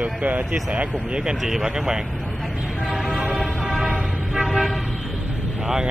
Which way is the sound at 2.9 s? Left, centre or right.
Centre.